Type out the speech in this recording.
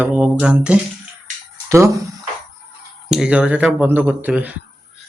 বাবুকে আনতে। তো এই দরজাটা বন্ধ করতে হবে।